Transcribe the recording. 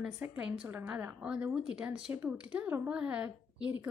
கிளைன்னு சொல்கிறாங்க. அதான் அதை ஊற்றிட்டு அந்த ஸ்டெப்பை ஊற்றிட்டு ரொம்ப ஏறிக்கும்.